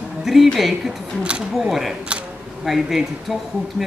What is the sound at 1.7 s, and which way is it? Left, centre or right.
Speech, centre.